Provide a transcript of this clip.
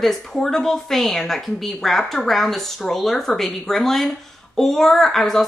This portable fan that can be wrapped around the stroller for baby Gremlin, or I was also